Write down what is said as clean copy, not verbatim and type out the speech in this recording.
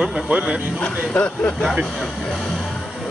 Wait a minute, wait a minute.